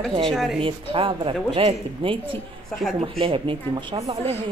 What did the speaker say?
هاي البنات حاضره prête بنيتي، شوفوا محلاها بنيتي ما شاء الله عليها.